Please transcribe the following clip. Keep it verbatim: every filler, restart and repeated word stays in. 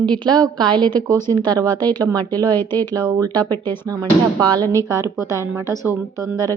ఇట్లా కాయలు అయితే కోసిన తర్వాత ఇట్లా మట్టిలో అయితే ఇట్లా ఉల్టా పెట్టేసినామంటే ఆ పాలన్నీ కారిపోతాయి అన్నమాట. సో తొందరగా.